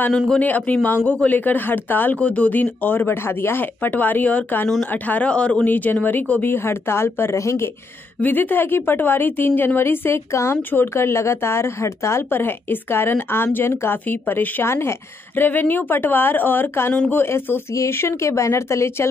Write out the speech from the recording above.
कानूनगो ने अपनी मांगों को लेकर हड़ताल को 2 दिन और बढ़ा दिया है। पटवारी और कानून 18 और 19 जनवरी को भी हड़ताल पर रहेंगे। विदित है कि पटवारी 3 जनवरी से काम छोड़कर लगातार हड़ताल पर है। इस कारण आमजन काफी परेशान है। रेवेन्यू पटवार और कानूनगो एसोसिएशन के बैनर तले चल।